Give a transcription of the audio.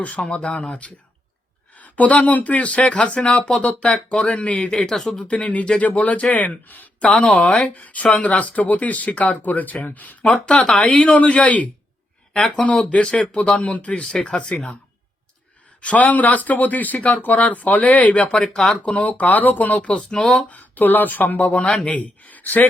সমাধান আছে। প্রধানমন্ত্রী শেখ হাসিনা পদত্যাগ করেননি, এটা শুধু তিনি নিজে যে বলেছেন তা নয়, স্বয়ং রাষ্ট্রপতি স্বীকার করেছেন। অর্থাৎ আইন অনুযায়ী এখনো দেশের প্রধানমন্ত্রী শেখ হাসিনা। স্বয়ং রাষ্ট্রপতি স্বীকার করার ফলে এই ব্যাপারে কারো কোনো প্রশ্ন তোলার সম্ভাবনা নেই। শেখ